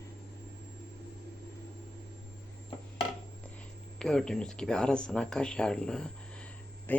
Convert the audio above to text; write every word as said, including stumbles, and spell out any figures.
Gördüğünüz gibi arasına kaşarlı ve